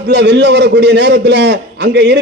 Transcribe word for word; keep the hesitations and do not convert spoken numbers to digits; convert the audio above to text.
வெளில வரக்கூடிய நேரத்துல அங்க.